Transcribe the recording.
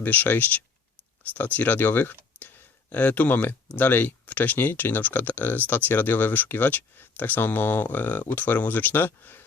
6 stacji radiowych. Tu mamy dalej wcześniej, czyli na przykład stacje radiowe wyszukiwać, tak samo utwory muzyczne.